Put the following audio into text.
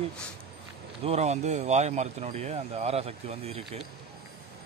தூரம் வந்து வாழை மரத்தினுடைய அந்த ஆரா சக்தி வந்து இருக்குது.